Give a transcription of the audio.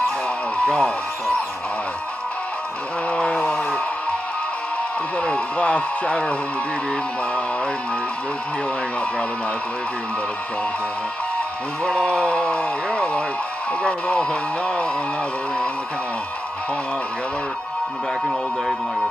Oh God, fuck my eye. Anyway, like, I just had a glass shatter from the BB into my eye, and it's healing up rather nicely, a few embedded chunks in it. But, yeah, like, my grandma's all and Niall and Albert, and they kind of hung out together in the back in old days, and like.